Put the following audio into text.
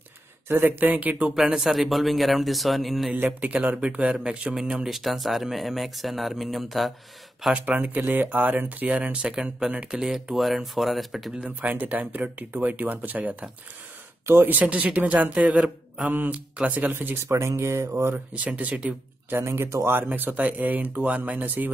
चलिए देखते हैं कि two planets are revolving around the sun in elliptical orbit where maximum minimum distance r max and r minimum था। First planet के लिए r and 3r and second planet के लिए 2r and 4r respectively. Find the time period T2 by T1 पूछा गया था। तो eccentricity में जानते हैं, अगर हम क्लासिकल फिजिक्स पढ़ेंगे और इसेंट्रिसिटी जानेंगे तो are max होता है a into 1 minus e।